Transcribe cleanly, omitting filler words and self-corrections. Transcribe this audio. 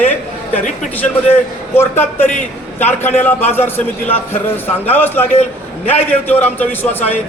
त्या रिट पिटिशनमध्ये कोर्टात तरी कारखान्याला, बाजार समितीला खरं सांगावंच लागेल. न्यायदेवतेवर आमचा विश्वास आहे.